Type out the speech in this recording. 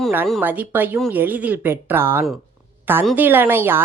நன்மதிப்பையும் எளிதில் பெற்றான். தந்திலனை.